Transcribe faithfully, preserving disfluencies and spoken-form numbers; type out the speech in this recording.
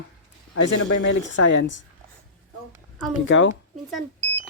Ay, sino ba yung mahilig sa science? Oh, minsan. Ikaw? Minsan.